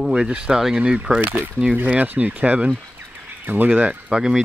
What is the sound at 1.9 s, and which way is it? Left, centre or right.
Speech, right.